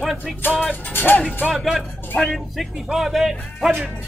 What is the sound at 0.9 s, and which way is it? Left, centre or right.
Speech, left.